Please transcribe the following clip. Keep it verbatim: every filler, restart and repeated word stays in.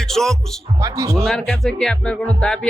সহ খুশি। ওনার কাছে কি আপনার কোনো দাবি?